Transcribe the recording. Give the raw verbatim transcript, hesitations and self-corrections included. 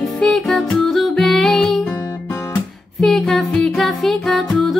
Fica tudo bem. Fica, fica, fica tudo.